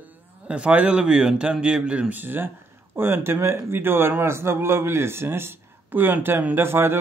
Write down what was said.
Faydalı bir yöntem diyebilirim size. O yöntemi videolarım arasında bulabilirsiniz. Bu yöntemin de faydalı.